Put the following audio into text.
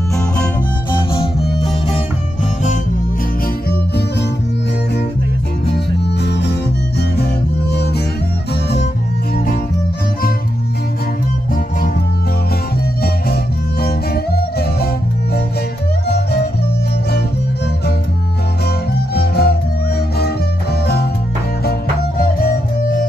(no speech)